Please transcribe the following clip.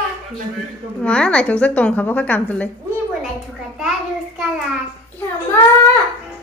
Ma naithokjak tongkha bo khe kamchwlwi. Ni bo naithokha ta rose color. Mama.